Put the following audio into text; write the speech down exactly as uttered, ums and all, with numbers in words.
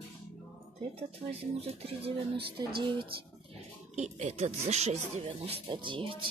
Вот этот возьму за три девяносто девять. И этот за шесть девяносто девять.